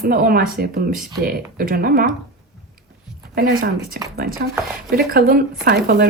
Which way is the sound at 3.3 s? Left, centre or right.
Right.